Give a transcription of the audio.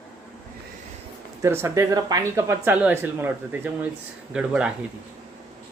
तर सध्या जरा पाणी कपात चालू असेल मला वाटतं, त्याच्यामुळेच गडबड आहे ती.